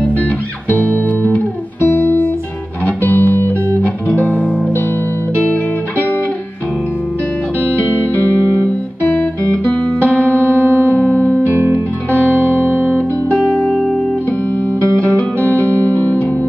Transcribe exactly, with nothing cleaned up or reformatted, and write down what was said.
(no speech)